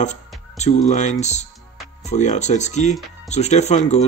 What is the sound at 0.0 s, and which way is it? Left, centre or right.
Speech, left.